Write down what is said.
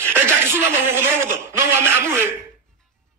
E Jackie Sula nọ wọ nọ wa mẹ amuhe.